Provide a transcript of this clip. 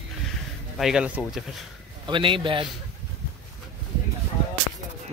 भाई गलत सोच है फिर। अबे नहीं बैग।